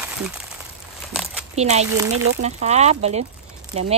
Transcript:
พี่นายยืนไม่ลุกนะครับ บ่เร็ว เดี๋ยวแม่